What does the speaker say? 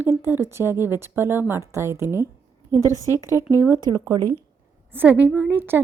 ಗಿಂತ ರುಚಿಯಾಗಿ ವೆಜ್ ಪಲಾವ್ ಮಾಡ್ತಾಯಿದ್ದೀನಿ. ಇದರ ಸೀಕ್ರೆಟ್ ನೀವು ತಿಳ್ಕೊಳ್ಳಿ. ಸವಿವಾಣಿ.